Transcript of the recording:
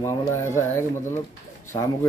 मामला ऐसा है कि मतलब शाम को।